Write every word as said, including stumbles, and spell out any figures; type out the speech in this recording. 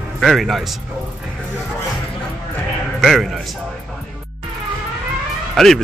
Very nice. Very nice. I didn't even